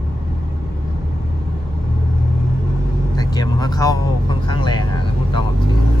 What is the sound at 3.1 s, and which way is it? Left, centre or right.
Speech, centre.